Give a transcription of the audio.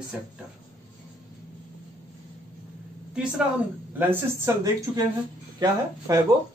Receptor. तीसरा हम lenses cell देख चुके हैं, क्या है? फैगो।